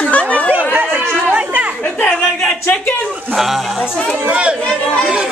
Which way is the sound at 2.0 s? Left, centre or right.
Left.